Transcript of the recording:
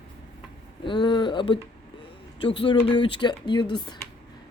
Ama çok zor oluyor üçgen yıldız.